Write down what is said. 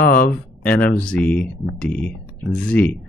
Of n of z dz.